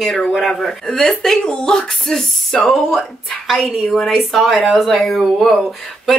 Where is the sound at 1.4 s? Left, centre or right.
Centre.